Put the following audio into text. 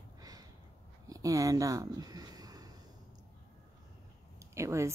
And it was